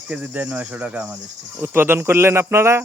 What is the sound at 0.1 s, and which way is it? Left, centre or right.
Speech, right.